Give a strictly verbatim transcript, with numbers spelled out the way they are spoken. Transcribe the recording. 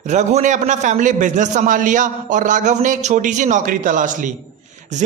रघु ने अपना family business संभाल लिया और राघव ने एक छोटी सी नौकरी तलाश ली।